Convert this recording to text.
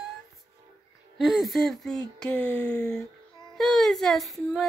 Who's a big girl? Who is a smart?